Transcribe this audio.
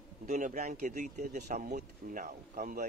D'una branca duita de Son Mut Nou, com.